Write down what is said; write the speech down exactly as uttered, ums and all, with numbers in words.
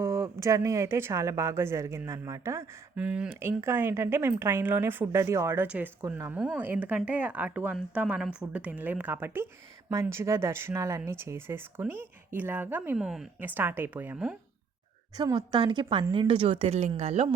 Journey అయితే చాలా బాగా జరిగిందనమాట. ఇంకా ఏంటంటే మేము ట్రైన్లోనే ఫుడ్ అది ఆర్డర్ చేసుకున్నాము, ఎందుకంటే అటు అంతా మనం ఫుడ్ తినలేం కాబట్టి మంచిగా దర్శనాలన్నీ చేసేసుకుని ఇలాగా మేము స్టార్ట్ అయిపోయాము. సో మొత్తానికి పన్నెండు జ్యోతిర్లింగాల్లో.